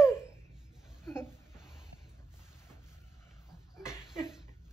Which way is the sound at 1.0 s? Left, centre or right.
Centre.